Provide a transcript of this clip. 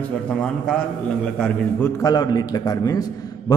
वर्तमान काल, लंग लकार मीन्स भूतकाल और लिट लकार मीन्स।